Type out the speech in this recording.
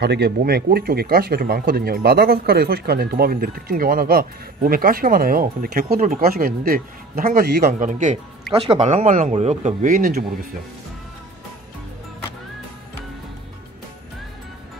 다르게 몸의 꼬리 쪽에 가시가 좀 많거든요. 마다가스카르에 서식하는 도마뱀들의 특징 중 하나가 몸에 가시가 많아요. 근데 gecko들도 가시가 있는데 한 가지 이해가 안 가는 게 가시가 말랑말랑거려요. 그러니까 왜 있는지 모르겠어요.